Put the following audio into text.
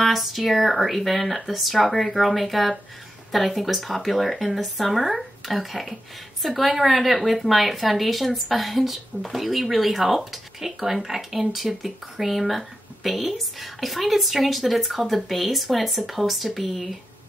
Last year, or even the Strawberry Girl makeup that I think was popular in the summer. Okay, so going around it with my foundation sponge really, really helped. Okay, going back into the cream base. I find it strange that it's called the base when it's supposed to be